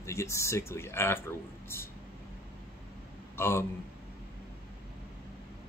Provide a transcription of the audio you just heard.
They get sickly afterwards.